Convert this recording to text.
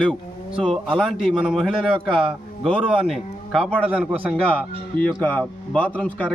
లేవు. సో అలాంటి మన మహిళల యొక్క గౌరవాన్ని కాపాడదానికోసంగా ఈ యొక్క బాత్రూమ్స్.